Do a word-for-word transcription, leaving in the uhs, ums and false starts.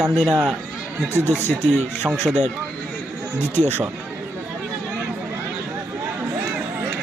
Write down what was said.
চান্দিনা মুক্তিযুদ্ধ স্মৃতি সংসদের দ্বিতীয় শট।